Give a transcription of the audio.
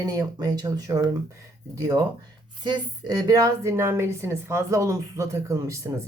Yapmaya çalışıyorum diyor. Siz biraz dinlenmelisiniz. Fazla olumsuza takılmışsınız.